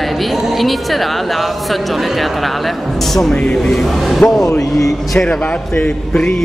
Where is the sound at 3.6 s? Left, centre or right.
Centre.